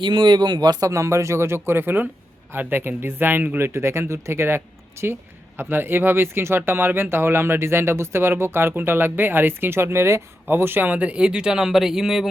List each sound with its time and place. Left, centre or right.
0.0 s speech: right
0.9 s speech: right; by 12.3 s centre